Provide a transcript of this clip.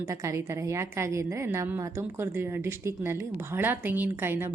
ಅಂತ ಕರೀತಾರೆ. ಯಾಕಾಗಿ ಅಂದರೆ ನಮ್ಮ ತುಮಕೂರು ಡಿಸ್ಟಿಕ್ನಲ್ಲಿ ಬಹಳ ತೆಂಗಿನಕಾಯಿನ.